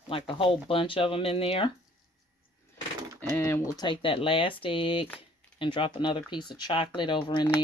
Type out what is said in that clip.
Like a whole bunch of them in there. And we'll take that last egg and drop another piece of chocolate over in